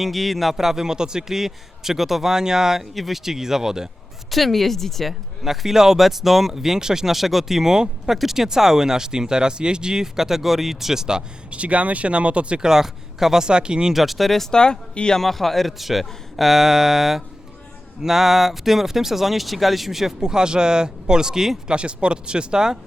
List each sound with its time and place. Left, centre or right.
0.0 s speech: centre
0.5 s speech: centre
2.3 s speech: centre
2.9 s speech: centre
4.3 s speech: centre
5.4 s speech: centre
11.5 s speech: right
12.5 s speech: centre
13.5 s speech: right
13.9 s speech: centre
14.5 s speech: left
15.2 s speech: centre
20.1 s speech: right
21.7 s speech: right